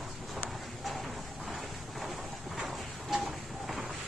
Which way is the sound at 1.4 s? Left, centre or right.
Centre.